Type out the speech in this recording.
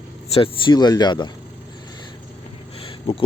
Це ціла ляда. Бо